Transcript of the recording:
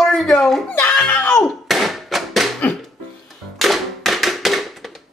There you go. No!